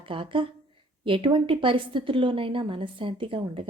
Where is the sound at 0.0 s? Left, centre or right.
Right.